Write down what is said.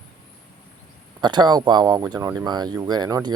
အထက်အောက်ပါဝါကိုကျွန်တော်ဒီမှာယူခဲ့တယ်နော်ဒီ။